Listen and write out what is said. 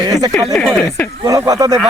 খালি মরিচ, কোনো কথা নেই।